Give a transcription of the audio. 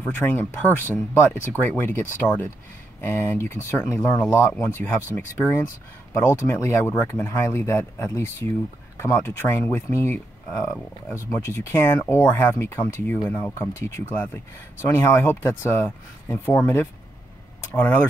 For training in person, but it's a great way to get started, and you can certainly learn a lot once you have some experience. But ultimately, I would recommend highly that at least you come out to train with me as much as you can, or have me come to you and I'll come teach you gladly. So anyhow, I hope that's informative. On another